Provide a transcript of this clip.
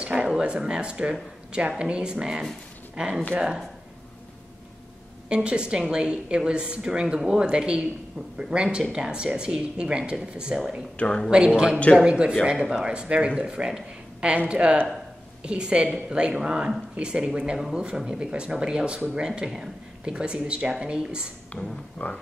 Title was a master Japanese man, and interestingly, it was during the war that he rented downstairs. He rented the facility. During World War But he became a II. very good friend of ours, very good friend. And he said later on, he said he would never move from here because nobody else would rent to him because he was Japanese. Oh, wow.